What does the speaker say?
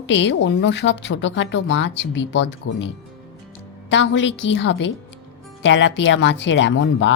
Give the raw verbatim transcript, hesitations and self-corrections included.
অন্য সব ছোটোখাটো মাছ বিপদ গোনে। তাহলে কি হবে? তেলাপিয়া মাছের এমন।